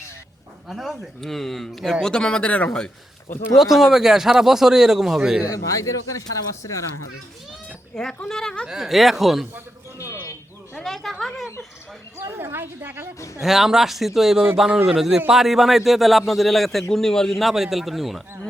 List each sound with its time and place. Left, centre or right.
0.7 s a man's voice: centre
3.6 s a man's voice: centre
5.4 s speech: left
7.9 s speech: centre
8.6 s a man's voice: centre
10.8 s a man's voice: centre
12.2 s speech: right
13.1 s speech: left
13.4 s a man's voice: centre